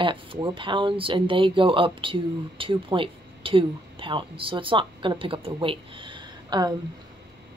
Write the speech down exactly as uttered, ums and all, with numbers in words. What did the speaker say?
At four pounds, and they go up to two point two pounds, so it's not gonna pick up their weight. Um,